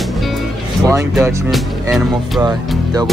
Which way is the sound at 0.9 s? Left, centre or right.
Centre.